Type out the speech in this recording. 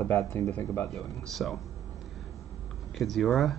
A bad thing to think about doing. So, Kedziora.